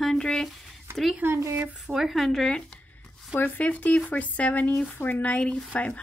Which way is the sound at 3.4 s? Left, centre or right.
Left.